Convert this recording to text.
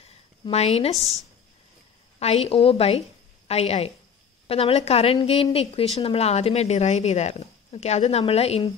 Minus IO by II. അപ്പോൾ നമ്മൾ current ഗെയിനിന്റെ equation നമ്മൾ ആദ്യമേ ഡിറൈവ് ചെയ്തായിരുന്നു. ഓക്കെ, അത് നമ്മൾ.